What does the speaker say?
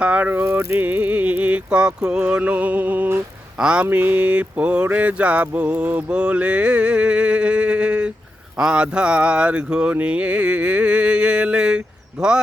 ছাড়নি কখনো আমি পড়ে যাব বলে, আধার ঘনিয়ে এলে ঘর।